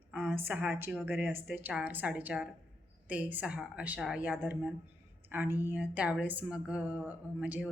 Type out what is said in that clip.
6ची वगैरे असते, 4, 4:30 ते 6 अशा या दरम्यान. आणि त्यावेळेस मग म्हणजे.